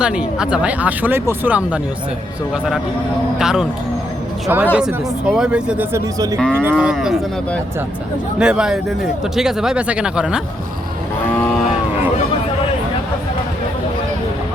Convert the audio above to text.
আমদানি। আচ্ছা ভাই, আসলেই প্রচুর আমদানি হচ্ছে চৌগাছার হাটে, কারণ কি? সবাই বেঁচে দিচ্ছে। সবাই বেঁচে দেশে বিচলি কিনে খাওয়াচ্ছে না তাই। আচ্ছা আচ্ছা, নে ভাই, এটা নে। তো ঠিক আছে ভাই, বেচা কেনা করে না।